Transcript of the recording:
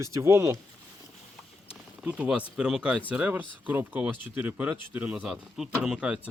Гостєвому. Тут у вас перемикається реверс, коробка у вас 4 вперед, 4 назад. Тут перемикається.